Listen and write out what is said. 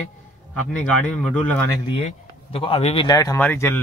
अपनी गाड़ी में मॉड्यूल लगाने के लिए। देखो अभी भी लाइट हमारी जल।